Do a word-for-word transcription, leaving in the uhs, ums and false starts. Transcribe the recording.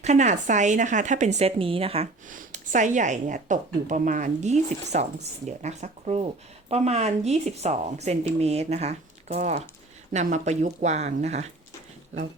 ขนาดไซส์นะคะ ถ้าเป็นเซตนี้นะคะ ไซส์ใหญ่เนี่ยตกอยู่ประมาณ ยี่สิบสอง เดี๋ยวนะสักครู่ ประมาณ ยี่สิบสองเซนติเมตรนะคะ ก็นำมาประยุกต์วางนะคะ แล้ว